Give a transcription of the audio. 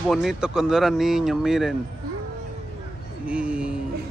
Bonito cuando era niño, miren. Y